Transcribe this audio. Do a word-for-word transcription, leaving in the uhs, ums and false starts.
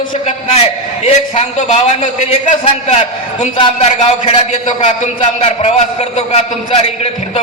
शकत नाही. एक सांगतो भावांनो, ते एकच सांगतात, तुमचा आमदार गावखेड्यात येतो का? तुमचा आमदार प्रवास करतो का? तुमचा इकडे फिरतो.